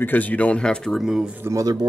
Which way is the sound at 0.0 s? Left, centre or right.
Left.